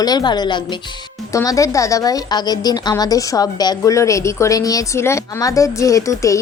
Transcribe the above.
ভালো লাগবে। তোমাদের দাদাভাই আগের দিন আমাদের সব ব্যাগগুলো রেডি করে নিয়েছিল। আমাদের যেহেতু 23।